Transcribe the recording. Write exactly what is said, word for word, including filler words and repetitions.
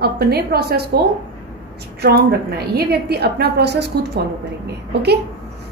अपने प्रोसेस को स्ट्रांग रखना है। ये व्यक्ति अपना प्रोसेस खुद फॉलो करेंगे, ओके।